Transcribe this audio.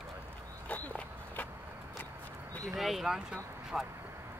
Direi. Slancio, vai.